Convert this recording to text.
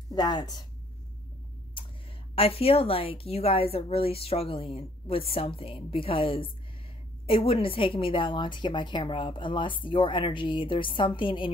That I feel like you guys are really struggling with something, because it wouldn't have taken me that long to get my camera up unless your energy, there's something in